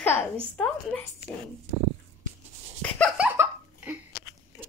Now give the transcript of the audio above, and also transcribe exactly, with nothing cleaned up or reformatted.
Go, stop messing.